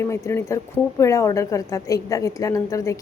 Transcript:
मैत्रिणी तर खूप वेळा ऑर्डर करतात, एकदा घेतल्यानंतर देखील.